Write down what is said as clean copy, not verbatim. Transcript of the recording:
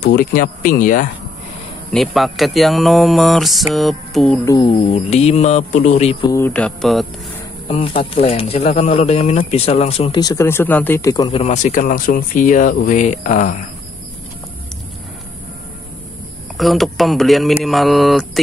Buriknya pink ya. Ini paket yang nomor 10, 50.000 dapat 4 len. Silahkan kalau ada yang minat bisa langsung di screenshot, nanti dikonfirmasikan langsung via WA. Oke, untuk pembelian minimal